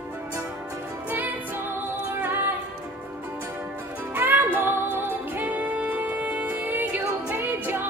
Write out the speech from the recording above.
That's alright. I'm okay. You made your